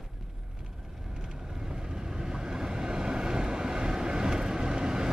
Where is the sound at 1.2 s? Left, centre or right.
Centre.